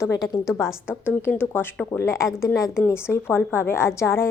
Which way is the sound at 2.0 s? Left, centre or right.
Left.